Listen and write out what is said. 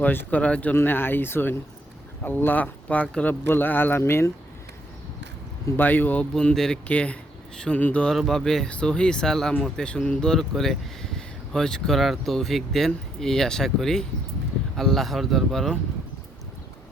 হজ করার জন্য আইসইন। আল্লাহ পাক রব্বুল আলামিন ভাই ও বোনদেরকে সুন্দরভাবে সহি সালামতে সুন্দর করে হজ করার তৌফিক দেন, এই আশা করি আল্লাহর দরবারও।